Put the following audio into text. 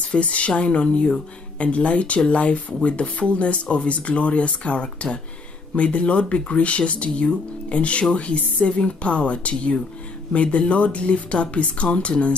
Face shine on you and light your life with the fullness of his glorious character. May the Lord be gracious to you and show his saving power to you. May the Lord lift up his countenance.